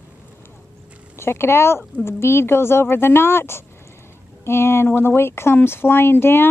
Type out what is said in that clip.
Check it out. The bead goes over the knot, and when the weight comes flying down,